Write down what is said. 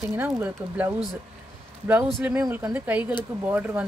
பார்த்தீங்கன்னா உங்களுக்கு ப்ளவுஸ்லையுமே உங்களுக்கு வந்து கைகளுக்கு பார்டர்.